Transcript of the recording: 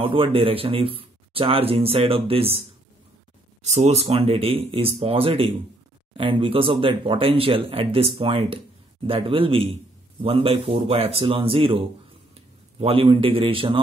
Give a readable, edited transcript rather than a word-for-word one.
Outward direction, if charge inside of this source quantity is positive, and because of that potential at this point, that will be 1 by 4 pi epsilon 0 volume integration.